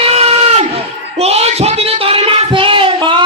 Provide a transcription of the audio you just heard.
ওই সতীনে তোরে মারছে।